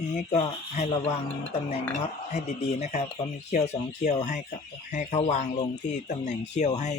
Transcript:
นี้ก็ให้ระวังตำแหน่งน็อตให้ดีๆนะครับเขามีเขี้ยวสองเขี้ยวให้เขาวางลงที่ตำแหน่งเขี้ยวให้